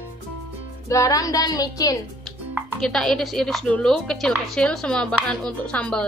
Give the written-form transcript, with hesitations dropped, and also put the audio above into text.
Garam dan micin. Kita iris-iris dulu kecil-kecil semua bahan untuk sambal.